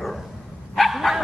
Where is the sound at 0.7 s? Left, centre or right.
Centre.